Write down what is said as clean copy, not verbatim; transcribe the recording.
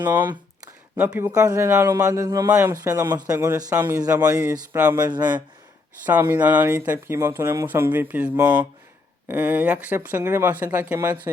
No piłkarze Realu Madryt no mają świadomość tego, że sami zawalili sprawę, że sami nalali te piwo, które muszą wypić, bo jak się przegrywa się takie mecze.